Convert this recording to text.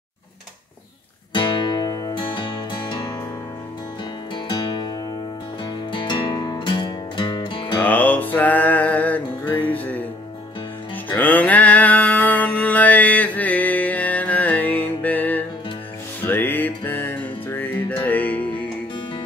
Cross-eyed and greasy, strung out and lazy, and I ain't been sleeping 3 days.